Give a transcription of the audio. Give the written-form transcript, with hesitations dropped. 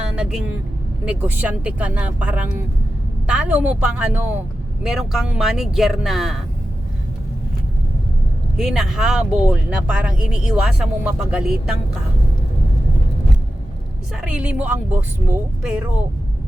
Naging negosyante ka na parang talo mo pang ano, meron kang manager na hinahabol na parang iniiwasan mo mapagalitan ka. Sarili mo ang boss mo, pero